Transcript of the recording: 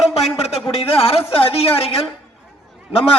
பயன்படுத்தக்கூடியது. அரசு அதிகாரிகள் நம்ம.